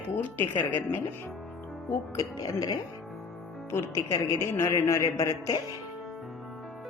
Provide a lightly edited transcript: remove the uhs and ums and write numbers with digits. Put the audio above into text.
ಪೂರ್ತಿ ಕರಗದ್ಮೇಲೆ ಉಕ್ಕುತ್ತೆ, ಅಂದರೆ ಪೂರ್ತಿ ಕರಗಿದೆ, ನೊರೆ ನೊರೆ ಬರುತ್ತೆ.